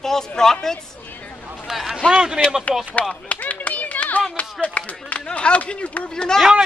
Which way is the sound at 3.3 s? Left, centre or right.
Left.